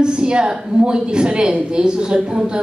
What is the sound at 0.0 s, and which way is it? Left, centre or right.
A woman's voice, right.